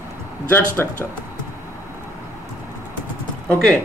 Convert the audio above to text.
Z structure. Okay.